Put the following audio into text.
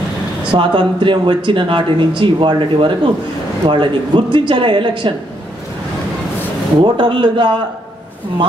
స్వాతంత్ర్యం వచ్చిన నాటి నుంచి వాళ్ళటి వరకు వాళ్ళని గుర్తించలే. ఎలక్షన్ ఓటర్లుగా.